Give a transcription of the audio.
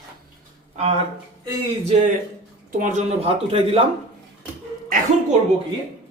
আর এই যে তোমার জন্য ভাত উঠাই দিলাম। এখন করব কি,